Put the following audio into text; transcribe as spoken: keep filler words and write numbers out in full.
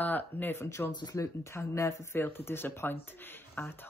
Uh, Nathan Jones' Luton Town never failed to disappoint at